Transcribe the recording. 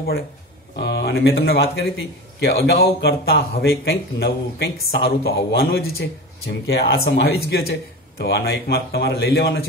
પડે. અને મેં તમને વાત કરી હતી કે અગાઉ કરતા હવે કંઈક નવું, કંઈક સારું તો આવવાનું જ છે. જેમ કે આ સમ આવી જ ગયો છે, તો આનો એક માર્ક તમારે લઈ લેવાનો છે.